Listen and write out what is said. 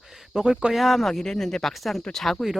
먹을 거야 막 이랬는데 막상 또 자고 일어.